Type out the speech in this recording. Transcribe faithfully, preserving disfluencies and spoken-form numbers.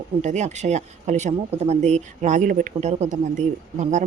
ఉంటుంది అక్షయ కలుషము. కొంతమంది రాగిలో పెట్టుకుంటారు, కొంతమంది బంగారం.